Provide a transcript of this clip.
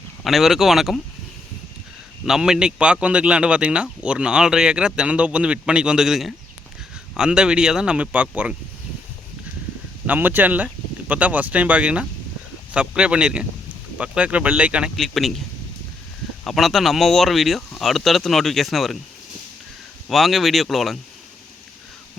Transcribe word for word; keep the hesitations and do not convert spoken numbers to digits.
அனைவருக்கும் வணக்கம். நம்ம இன்றைக்கி பார்க்க வந்துக்கலான்னு பார்த்தீங்கன்னா ஒரு நாலரை ஏக்கரா தென்னந்தோப்பு வந்து விற்பனைக்கு வந்துக்குதுங்க. அந்த வீடியோ தான் நம்ம பார்க்க போகிறோங்க. நம்ம சேனலை இப்போ தான் ஃபஸ்ட் டைம் பார்க்குறீங்கன்னா சப்ஸ்கிரைப் பண்ணிடுங்க. பக்கத்தில் இருக்கிற பெல் ஐக்கானை கிளிக் பண்ணிங்க. அப்போனா தான் நம்ம ஓடுற வீடியோ அடுத்தடுத்து நோட்டிஃபிகேஷனாக வருங்க. வாங்க வீடியோக்குள்ளே போகலாங்க.